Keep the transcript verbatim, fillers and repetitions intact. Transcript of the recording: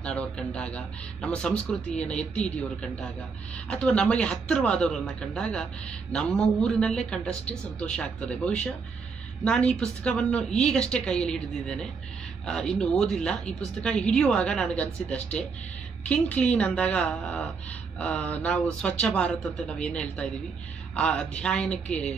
ಮಾತನಾಡೋರು ಕಂಡಾಗ, ನಮ್ಮ ಸಂಸ್ಕೃತಿಯನ್ನು ಎತ್ತಿ ಹಿಡಿಯೋರು ಕಂಡಾಗ, ಅಥವಾ ನಮಗೆ ಹತ್ತಿರವಾದವರನ್ನು ಕಂಡಾಗ ನಮ್ಮ ಊರಿನಲ್ಲೇ ಕಂಡಷ್ಟೇ ಸಂತೋಷ ಆಗ್ತದೆ. ಬಹುಶಃ ನಾನು ಈ ಪುಸ್ತಕವನ್ನು ಈಗಷ್ಟೇ ಕೈಯಲ್ಲಿ ಹಿಡಿದಿದ್ದೇನೆ, ಇನ್ನು ಓದಿಲ್ಲ. ಈ ಪುಸ್ತಕ ಹಿಡಿಯುವಾಗ ನನಗನ್ಸಿದ್ದಷ್ಟೇ, ಕಿಂಗ್ ಕ್ಲೀನ್ ಅಂದಾಗ ನಾವು ಸ್ವಚ್ಛ ಭಾರತ್ ಅಂತ ನಾವು ಏನು ಹೇಳ್ತಾ ಇದ್ದೀವಿ, ಆ ಅಧ್ಯಯನಕ್ಕೆ.